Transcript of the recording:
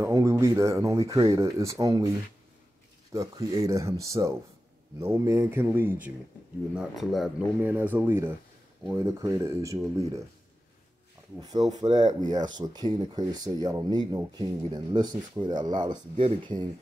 The only leader and only creator is only the Creator himself. No man can lead you. You are not to have no man as a leader. Only the Creator is your leader. We fell for that. We asked for a king. The Creator said, y'all don't need no king. We didn't listen to the Creator. Allowed us to get a king.